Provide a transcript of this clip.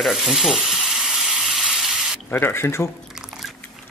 来点陈醋，来点生抽。